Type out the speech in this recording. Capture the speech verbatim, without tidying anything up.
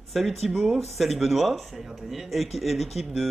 Salut Thibaut, salut Benoît. Salut Anthony. Et, et l'équipe de